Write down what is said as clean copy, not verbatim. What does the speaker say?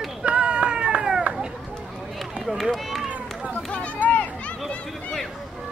You go, Neil. Close to the plate.